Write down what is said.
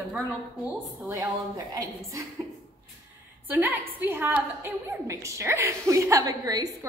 The vernal pools to lay all of their eggs. So next we have a weird mixture. We have a gray squirrel.